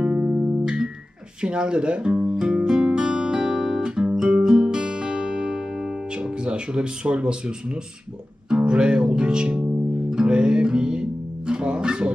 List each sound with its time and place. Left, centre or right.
0.0 s music: right
1.4 s speech: right
2.3 s guitar: centre
4.6 s music: centre